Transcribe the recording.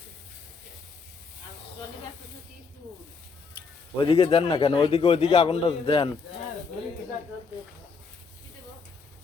ওইদিকে দেন না কেন? ওইদিকে ওইদিকে আগুনটা দেন।